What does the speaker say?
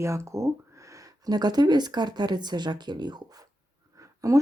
W negatywie jest karta rycerza kielichów. A może